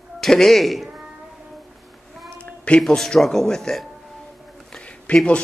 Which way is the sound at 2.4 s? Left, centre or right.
Left.